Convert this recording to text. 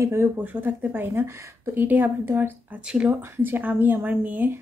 এইভাবে বসেও থাকতে পারি না। তো এটাই আপডেট দেওয়ার ছিল যে আমি আমার মেয়ে।